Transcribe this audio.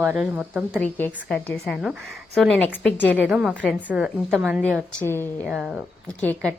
ఆ రోజు మొత్తం 3 కేక్స్ కట్ చేశాను. సో నేను ఎక్స్పెక్ట్ చేయలేదు మా ఫ్రెండ్స్ ఇంతమంది వచ్చి కేక్ కట్.